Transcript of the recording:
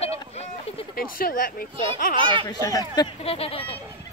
And she'll let me, so. Oh, for sure.